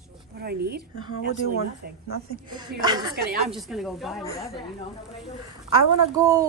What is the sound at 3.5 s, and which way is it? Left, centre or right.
Speech, centre.